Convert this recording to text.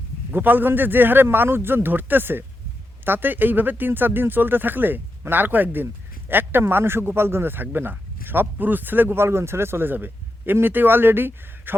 গোপালগঞ্জে যে হারে মানুষজন ধরতেছে, তাতে এইভাবে 3-4 দিন চলতে থাকলে, মানে আর কয়েকদিন, একটা মানুষও গোপালগঞ্জে থাকবে না। সব পুরুষ ছেলে গোপালগঞ্জ ছেড়ে চলে যাবে। এমনিতেই অলরেডি।